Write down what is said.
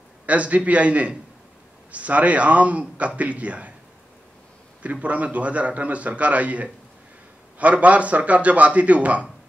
SDPI ने सारे आम कत्ल किया है। त्रिपुरा में 2018 में सरकार आई है, हर बार सरकार जब आती थी वहां।